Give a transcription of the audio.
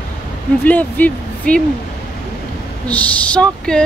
M vle viv vi m jan ke.